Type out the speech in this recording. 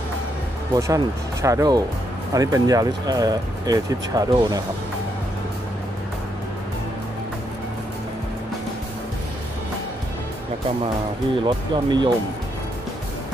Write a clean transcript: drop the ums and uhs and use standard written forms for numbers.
เวอร์ชัน Shadow อันนี้เป็น Yaris ATIV Shadow นะครับ แล้วก็มาที่รถยอดนิยม